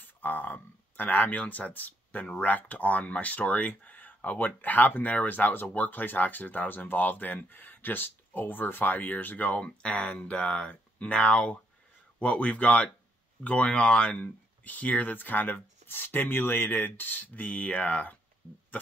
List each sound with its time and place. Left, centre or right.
0.0 s speech: left